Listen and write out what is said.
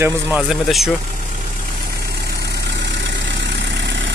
Malzeme de şu.